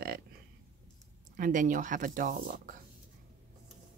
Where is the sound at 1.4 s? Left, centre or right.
Right.